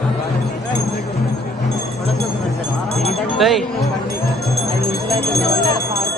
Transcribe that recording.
ఏయ్.